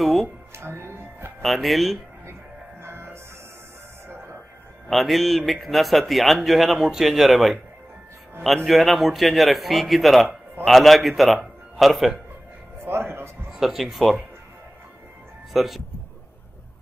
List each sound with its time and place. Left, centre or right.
0.0 s music: centre
0.6 s music: right
1.4 s a man's voice: centre
2.8 s music: right
4.8 s a man's voice: centre
8.6 s a man's voice: centre
12.7 s speech: right
13.5 s a man's voice: centre
15.5 s speech: centre